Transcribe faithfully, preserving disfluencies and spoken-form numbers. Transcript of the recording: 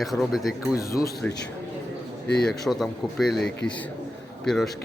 Робить якусь зустріч, і якщо там купили якісь пірожки.